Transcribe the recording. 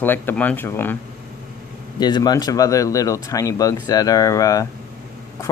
Collect a bunch of them. There's a bunch of other little tiny bugs that are.